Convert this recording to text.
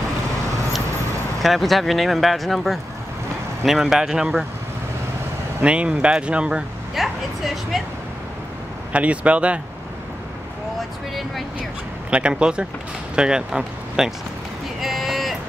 Can I please have your name and badge number? Name and badge number? Name, badge number? Yeah, it's Schmidt. How do you spell that? Well, it's written right here. Can I come closer? So I get, thanks. Yeah.